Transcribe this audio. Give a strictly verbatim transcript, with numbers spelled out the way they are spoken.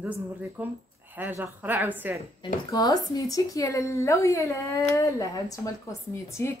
ندوز نوريكم حاجة أخرى عاوتاني، ال cosmétique يا لالا ويا لالا. ها أنتم ال cosmétique.